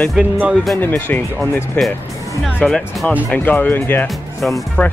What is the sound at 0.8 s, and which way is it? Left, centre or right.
Speech, left.